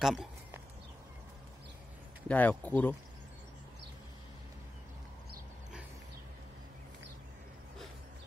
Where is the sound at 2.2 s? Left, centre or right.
Centre.